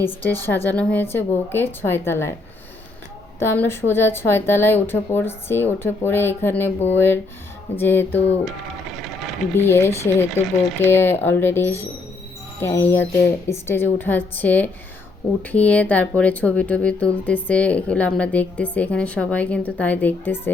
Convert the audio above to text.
Stage সাজানো হয়েছে বউকে ছয়তলায়। তো আমরা সোজা ছয়তলায় উঠে পড়ছি। উঠে পড়ে এখানে বউয়ের যেহেতু বিয়ে, সেহেতু বউকে অলরেডি ইয়াতে স্টেজে উঠাচ্ছে, উঠিয়ে তারপরে ছবি টবি তুলতেছে। এগুলো আমরা দেখতেছি, এখানে সবাই কিন্তু তাই দেখতেছে।